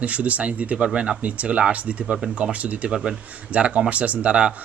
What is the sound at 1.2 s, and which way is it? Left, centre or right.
Speech, right.